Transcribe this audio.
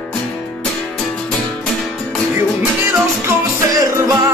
Y unidos conserva.